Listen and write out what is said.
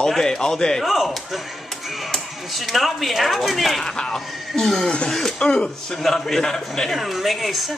All day, all day. No. This should not be happening. Wow. Should not be happening. That doesn't make any sense.